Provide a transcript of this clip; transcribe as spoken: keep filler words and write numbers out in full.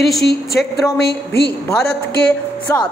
कृषि क्षेत्रों में भी भारत के साथ।